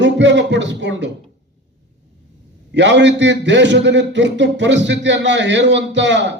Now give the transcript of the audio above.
ದುರುಪಯೋಗ ಪಡಿಸಿಕೊಂಡು ಯಾವ ರೀತಿ ದೇಶದಲ್ಲಿ ತುರ್ತು ಪರಿಸ್ಥಿತಿಯನ್ನ ಹೇರುವಂತ.